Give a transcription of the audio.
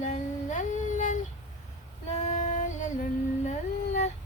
La la la la la la la la.